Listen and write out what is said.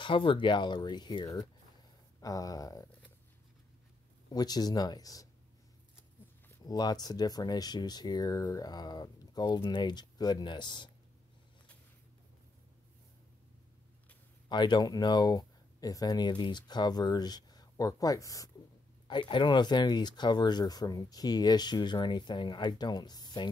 Cover gallery here, which is nice. Lots of different issues here. Golden Age goodness. I don't know if any of these covers, or quite, I don't know if any of these covers are from key issues or anything. I don't think.